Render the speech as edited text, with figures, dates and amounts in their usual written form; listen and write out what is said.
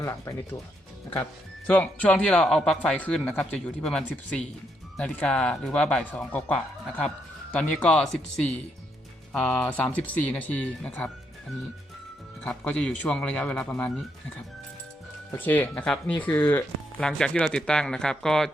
หลังไปในตัวนะครับช่วงที่เราเอาปลั๊กไฟขึ้นนะครับ จะอยู่ที่ประมาณ 14 นาฬิกาหรือว่าบ่าย2กว่าๆนะครับ ตอนนี้ก็ 14 34 นาทีนะครับอันนี้ นะครับก็จะอยู่ช่วงระยะเวลาประมาณนี้นะครับ โอเคนะครับ นี่คือหลังจากที่เราติดตั้งนะครับก็